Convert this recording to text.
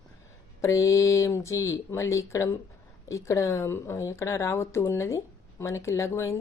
ప్రేమ్జీ. మళ్ళీ ఇక్కడ రావత్తు ఉన్నది మనకి లఘువైంది.